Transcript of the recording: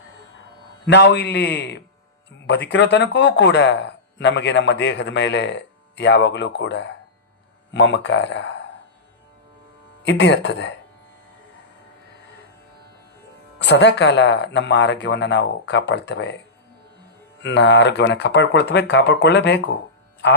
ನಾವು ಇಲ್ಲಿ ಬದುಕಿರೋ ತನಕವೂ ಕೂಡ ನಮಗೆ ನಮ್ಮ ದೇಹದ ಮೇಲೆ ಯಾವಾಗಲೂ ಕೂಡ ಮಮಕಾರ ಇದ್ದೇ ಇರ್ತದೆ. ಸದಾಕಾಲ ನಮ್ಮ ಆರೋಗ್ಯವನ್ನು ನಾವು ಕಾಪಾಡ್ತೇವೆ, ಆರೋಗ್ಯವನ್ನು ಕಾಪಾಡ್ಕೊಳ್ತೇವೆ, ಕಾಪಾಡಿಕೊಳ್ಳಬೇಕು.